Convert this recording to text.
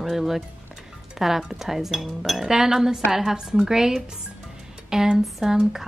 Really look that appetizing, but then on the side I have some grapes and some